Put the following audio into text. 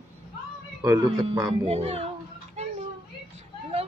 Oh, look at Mamu. Hello. Hello. Hello.